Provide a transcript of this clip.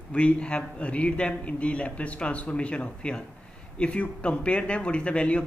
We have read them in the Laplace transformation of here. If you compare them, what is the value of